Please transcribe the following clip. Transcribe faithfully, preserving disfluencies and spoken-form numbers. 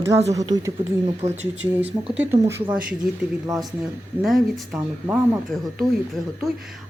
Одразу готуйте подвійну порцію цієї смакоти, тому що ваші діти від вас не, не відстануть. Мама, приготуй, приготуй.